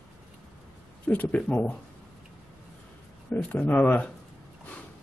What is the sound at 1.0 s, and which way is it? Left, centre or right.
Speech, centre.